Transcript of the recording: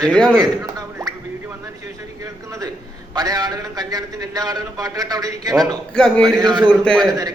ശരിയാണ്. കേട്ടിട്ടുണ്ടാവില്ല. ഇപ്പൊ വീഡിയോ വന്നതിന് ശേഷം കേൾക്കുന്നത് പല ആളുകളും കല്യാണത്തിന് എല്ലാ ആളുകളും പാട്ട് കേട്ട് അവിടെ ഇരിക്കല്ലോ. ഒക്കെ അംഗീകരിക്കും സുഹൃത്തെ.